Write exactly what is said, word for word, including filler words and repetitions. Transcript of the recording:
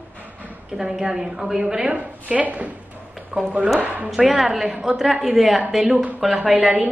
Que también queda bien, aunque yo creo que con color. Voy a darles otra idea de look con las bailarinas.